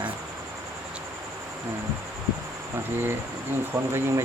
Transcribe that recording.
บางทียิ่งค้นก็ยิ่งไม่